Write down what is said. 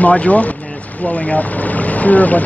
Module, and then it's flowing up through a bunch